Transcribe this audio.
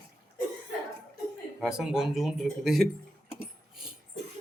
ரசம் கொஞ்சோண்டு இருக்குது.